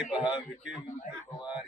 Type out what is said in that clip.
पहा, विखे विरुद्ध पवार.